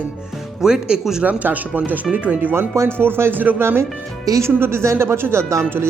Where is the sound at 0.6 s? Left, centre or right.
Centre.